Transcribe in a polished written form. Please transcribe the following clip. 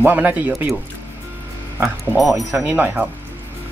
ว่ามันน่าจะเยอะไปอยู่ อ่ะผมเอาออกอีกสักนิดหน่อยครับ